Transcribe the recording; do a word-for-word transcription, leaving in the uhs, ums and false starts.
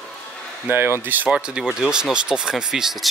Nee, want die zwarte die wordt heel snel stoffig en vies. Dat